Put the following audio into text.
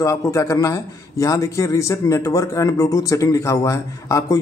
तो आपको क्या करना है, यहाँ देखिए reset network and Bluetooth setting लिखा हुआ है, आपको।